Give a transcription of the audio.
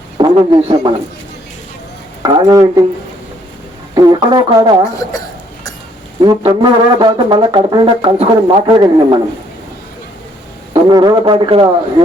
పనులు చేసాం మనం. కారణం ఏంటి? ఎక్కడో కాడ ఈ 9 రోజుల పాటు మళ్ళీ కడుపు నిండా కలుసుకొని మాట్లాడగలిగినాం మనం. 9 రోజుల పాటు ఇక్కడ.